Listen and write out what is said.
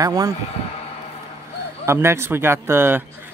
That one. Up next, we got the